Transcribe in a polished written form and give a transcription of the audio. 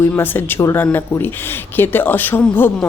মাছের ঝোল রান্না করি, খেতে অসম্ভব।